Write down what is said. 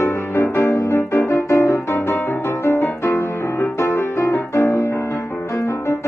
(no speech)